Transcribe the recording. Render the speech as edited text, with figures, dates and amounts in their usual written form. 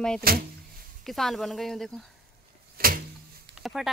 मैं इतनी किसान बन गई हूँ, देखो। फटा।